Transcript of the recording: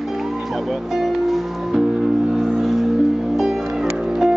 Might work this time.